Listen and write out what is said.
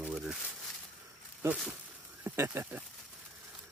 Litter. Oh.